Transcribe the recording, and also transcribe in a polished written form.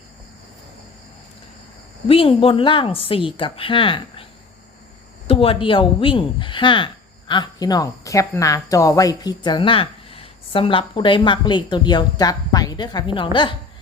วิ่งบนล่าง 4 กับ 5 ตัวเดียววิ่ง 5 อ่ะ พี่น้องแคปหน้าจอไว้พิจารณา สำหรับผู้ใดมักเลขตัวเดียวจัดไปเด้อค่ะพี่น้องเด้อ